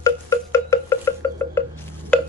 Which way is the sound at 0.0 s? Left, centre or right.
Centre.